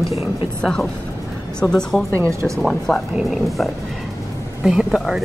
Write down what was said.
Itself. So this whole thing is just one flat painting, but the artist.